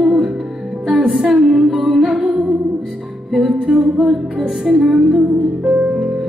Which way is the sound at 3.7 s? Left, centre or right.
Centre.